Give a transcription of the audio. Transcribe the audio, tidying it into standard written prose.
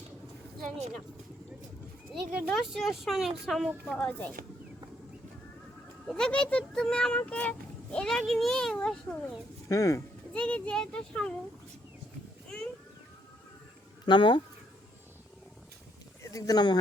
জানি না। এদিকে দোষ অনেক শামুক পাওয়া যায়। এদিকে তো তুমি আমাকে এর আগে নিয়ে এবার শুনে। এদিকে যেহেতু শামুক। নামো, এদিক দিয়ে নামো।